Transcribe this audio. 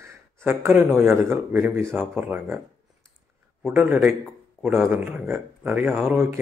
சர்க்கரை நோயாளிகள் விரும்பி சாப்பிட்றாங்க. உடல் எடை கூடாதுன்றாங்க. நிறைய ஆரோக்கிய.